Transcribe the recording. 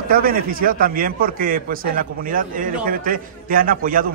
Te ha beneficiado también porque pues en la comunidad LGBT te han apoyado.